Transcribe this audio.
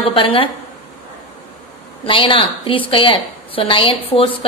பாருங்க, 9 3 square, so 9 4 square.